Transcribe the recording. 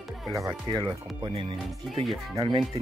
Después las bacterias lo descomponen en nitrito y finalmente